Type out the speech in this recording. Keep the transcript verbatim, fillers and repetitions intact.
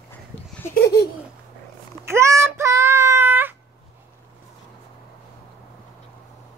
Grandpa!